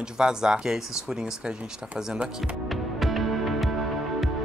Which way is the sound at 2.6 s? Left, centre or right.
Centre.